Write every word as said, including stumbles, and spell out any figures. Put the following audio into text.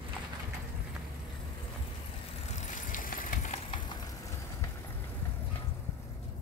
(no speech)